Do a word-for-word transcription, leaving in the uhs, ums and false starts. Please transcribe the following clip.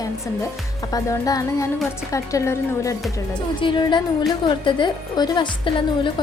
Chance ഉണ്ട്. അപ്പോൾ അതുകൊണ്ടാണ് ഞാൻ കുറച്ച് കട്ടിയുള്ളൊരു നൂലെടുത്തിട്ടുള്ളത്. സൂചിയിലൂടെ നൂല് കോർത്തത് ഒരു വശത്തുള്ള നൂല്.